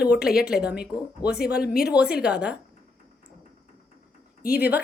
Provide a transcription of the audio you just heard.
ఓట్లు వేయట్లేదా మీకు? ఓసీ వాళ్ళు మీరు ఓసీలు కాదా? ఈ వివక్ష.